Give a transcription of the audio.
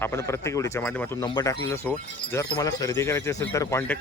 आपण प्रत्येक व्हिडिओच्या माध्यमातून नंबर टाकलेला असो. जर तुम्हाला खरेदी करायची असेल तर कॉन्टॅक्ट.